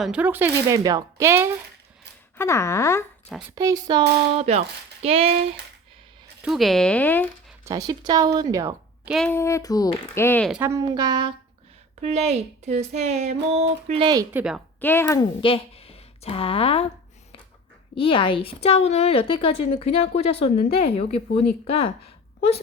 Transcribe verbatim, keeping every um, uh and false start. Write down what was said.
초록색 리본 몇 개? 하나. 자, 스페이서 몇 개? 두 개. 자, 십자혼 몇 개? 두 개. 삼각 플레이트, 세모 플레이트 몇 개? 한 개. 자, 이 아이 십자혼을 여태까지는 그냥 꽂았었는데 여기 보니까.